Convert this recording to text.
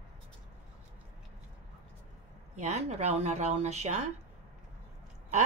Yan, round na round na siya.